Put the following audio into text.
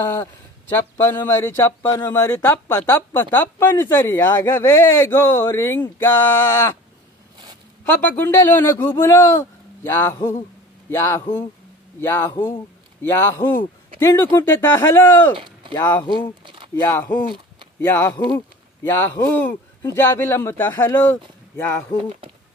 చెప్పను మరి చెప్పను మరి తప్ప తప్ప తప్పని సరి ఆగవే గోరింకా. అప్ప గుండెలోన గుబులో Yahoo Yahoo Yahoo Yahoo తిండుకుంటే తహలో Yahoo Yahoo Yahoo Yahoo జాబిలమ్మ తహలో యాహూ.